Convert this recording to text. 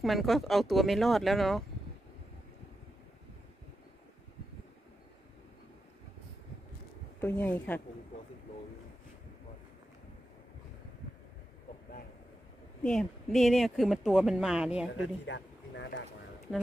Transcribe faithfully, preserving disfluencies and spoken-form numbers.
มันก็เอาตัวไม่รอดแล้วเนาะ ตัวใหญ่ค่ะ เนี่ยนี่เนี่ยคือมันตัวมันมาเนี่ยดูดิ ที่ดักที่น้าดักมา